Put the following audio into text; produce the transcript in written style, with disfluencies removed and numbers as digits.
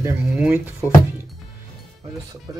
Ele é muito fofinho. Olha só, parece